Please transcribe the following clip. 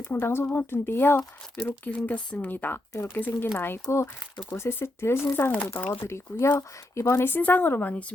퐁당 소봉투인데요. 이렇게 생겼습니다. 이렇게 생긴 아이고 요거 세 세트 신상으로 넣어드리고요. 이번에 신상으로 많이